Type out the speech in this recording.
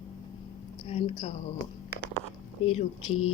ทานข้าว มีลูกชิ้